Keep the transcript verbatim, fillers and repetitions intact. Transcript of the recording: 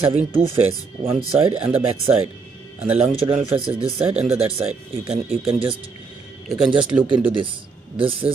Having two face, one side and the back side, and the longitudinal face is this side and the that side. You can you can just you can just look into this. This is.